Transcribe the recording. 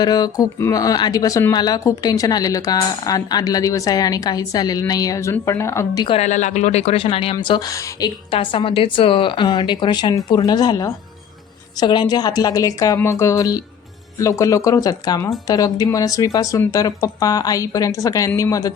तर खूप आधीपासून मला खूप टेन्शन आलेलं का आदला दिवस आहे आणि काहीच झालेलं नाही आहे अजून. पण अगदी करायला लागलो डेकोरेशन आणि आमचं एक तासामध्येच डेकोरेशन पूर्ण झालं. सगळ्यांचे हात लागले का मग लवकर लवकर होतात कामं. तर अगदी मनस्वीपासून तर पप्पा, आईपर्यंत सगळ्यांनी मदत.